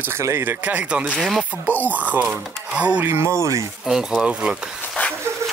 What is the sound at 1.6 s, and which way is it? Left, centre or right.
Speech, left.